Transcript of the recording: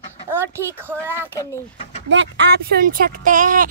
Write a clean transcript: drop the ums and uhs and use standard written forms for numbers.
वो ठीक होया कि नहीं। देख, आप सुन सकते हैं।